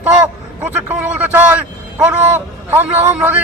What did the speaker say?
কুচক্রী বলতে চাই, কোনো হামলা মামলা দিয়ে।